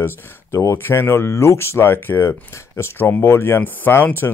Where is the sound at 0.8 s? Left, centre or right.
Left.